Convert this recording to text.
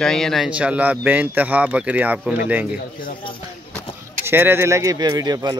चाहिए ना, इंशाल्लाह बेइंतहा बकरियां आपको मिलेंगी। शेरे दी लगी पे वीडियो पर।